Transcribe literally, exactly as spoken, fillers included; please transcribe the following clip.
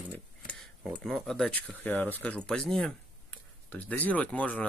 Вот, но о датчиках я расскажу позднее. То есть дозировать можно.